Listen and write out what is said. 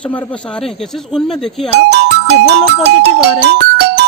हमारे पास आ रहे हैं केसेस, उनमें देखिए आप कि वो लोग पॉजिटिव आ रहे हैं।